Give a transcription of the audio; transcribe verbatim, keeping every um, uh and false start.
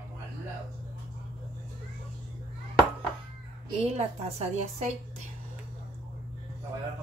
Y la taza de aceite.